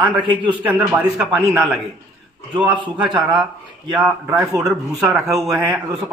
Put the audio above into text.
ध्यान रखें कि उसके अंदर बारिश का पानी ना लगे। जो आप सूखा चारा या ड्राई फोडर भूसा रखा हुआ है, अगर उसमें।